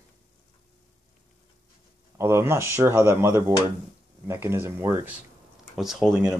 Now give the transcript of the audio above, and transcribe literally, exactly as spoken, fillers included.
Although I'm not sure how that motherboard mechanism works. What's holding it in